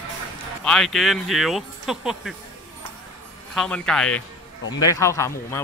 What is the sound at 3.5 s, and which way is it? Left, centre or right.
Speech, centre.